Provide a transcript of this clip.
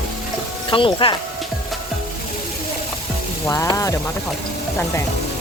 ของหนูค่ะ ว้าว เดี๋ยวมาไปขอจานแบ่ง